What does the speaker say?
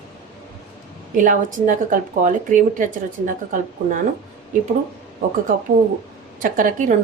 ఇలా వచ్చిందాక కలుపుకోవాలి. Creamy texture వచ్చిందాక కలుపుకున్నాను. ఇప్పుడు 1 కప్పు చక్కెరకి 2